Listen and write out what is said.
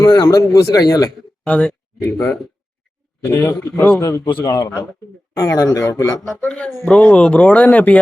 നമ്മുടെ big boss കഴിഞ്ഞല്ലേ? അതെ. ഇനിയിപ്പോ ഇപ്രാവശ്യത്തെ ബിഗ് ബോസ് കാണാറുണ്ടോ? ആ, കാണാറുണ്ട്, കുഴപ്പമില്ല. ബ്രോയുടെ തന്നെ.